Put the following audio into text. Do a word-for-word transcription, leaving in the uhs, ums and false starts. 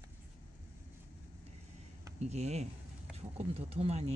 이게 조금 도톰하니.